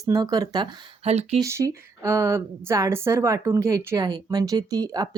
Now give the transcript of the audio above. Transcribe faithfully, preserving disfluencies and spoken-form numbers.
न करता हलकीशी जाडसर वाटून घ्यायची आहे, म्हणजे ती आपल्या.